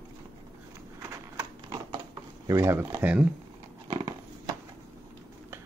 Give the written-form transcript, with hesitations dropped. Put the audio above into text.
Here we have a pin.